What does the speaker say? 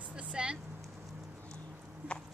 The scent.